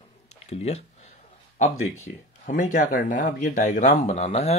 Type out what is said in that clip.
Clear. अब देखिए हमें क्या करना है, अब ये डायग्राम बनाना है।